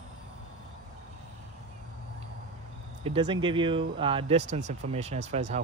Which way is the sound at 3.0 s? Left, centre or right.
Centre.